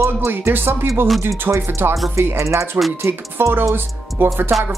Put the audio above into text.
ugly. There's some people who do toy photography, and that's where you take photos or photography.